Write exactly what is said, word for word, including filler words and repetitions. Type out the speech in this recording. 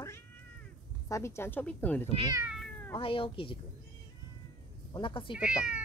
サビちゃんちょびっと濡れとるね。おはよう、キジくん。お腹すいとった。